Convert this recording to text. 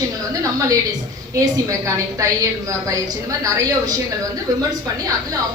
வந்து நம்ம ladies AC mechanic, தையல் பயிற்சி, இந்த மாதிரி நிறைய விஷயங்கள் வந்து விமன்ஸ் பண்ணி அதில்.